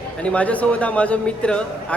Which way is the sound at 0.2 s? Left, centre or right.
Centre.